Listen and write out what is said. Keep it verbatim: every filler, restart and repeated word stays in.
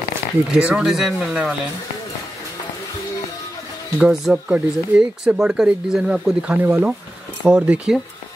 एक जैसे कि डिजाइन मिलने वाले हैं, गजब का डिज़ाइन, एक से बढ़कर एक डिज़ाइन मैं आपको दिखाने वाला हूँ। और देखिए।